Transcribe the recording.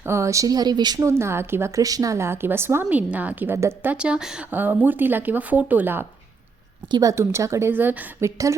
श्रीहरी विष्णूंना किंवा कृष्णाला किंवा स्वामींना किंवा दत्ताच्या मूर्तीला किंवा फोटोला किंवा तुमच्याकडे जर विठ्ठल.